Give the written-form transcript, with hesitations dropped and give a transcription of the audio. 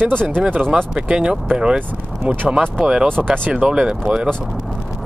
Centímetros más pequeño, pero es mucho más poderoso, casi el doble de poderoso.